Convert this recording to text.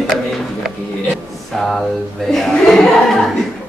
Perché Salve a tutti.